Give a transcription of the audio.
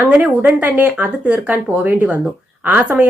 അങ്ങനെ ഉടൻ തന്നെ അത് തീർക്കാൻ പോവേണ്ടി വന്നു. ആ സമയം.